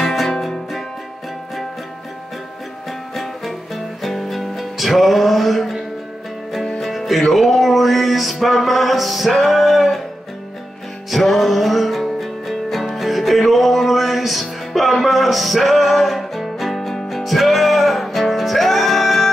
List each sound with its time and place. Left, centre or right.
0.0 s music: centre
3.2 s music: centre
6.8 s music: centre
11.1 s music: centre